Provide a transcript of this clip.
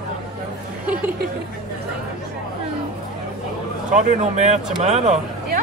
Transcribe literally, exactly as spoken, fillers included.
Tar du noe mer til meg, da? Ja.